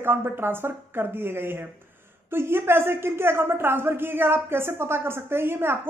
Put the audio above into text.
Account पर transfer कर दिए गए हैं। तो ये पैसे किन के अकाउंट में ट्रांसफर किए गए और आप कैसे पता कर सकते हैं, ये मैं आपको